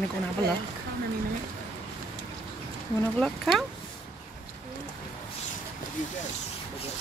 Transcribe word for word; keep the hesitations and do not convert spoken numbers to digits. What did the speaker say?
Gonna go and have a look. You wanna have a look, Cal?